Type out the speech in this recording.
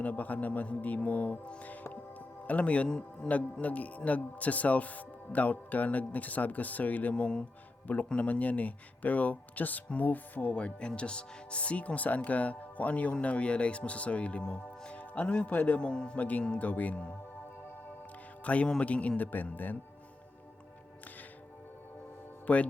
Na baka naman hindi mo, alam mo yun, nagse-self-doubt ka, nagsasabi ka sa sarili mong bulok naman yan eh. Pero just move forward and just see kung saan ka, kung ano yung na-realize mo sa sarili mo. Ano yung pwede mong maging gawin? Kaya mo maging independent? Pwede.